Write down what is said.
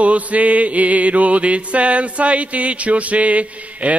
Iruditzen zait itxusi.